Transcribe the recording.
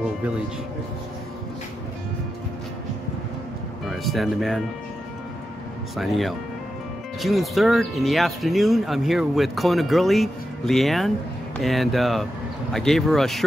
Village. All right, Stan the Man, signing out. June 3rd in the afternoon, I'm here with Kona Girlie, Leanne, and I gave her a shirt.